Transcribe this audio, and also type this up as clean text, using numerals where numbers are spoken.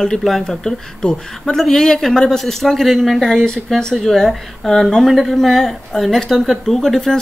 Multiplying factor 2। मतलब यही है कि हमारे पास इस तरह की अरेंजमेंट है। ये सीक्वेंस जो है नोमिनेटर में नेक्स्ट टर्म का 2 का डिफरेंस।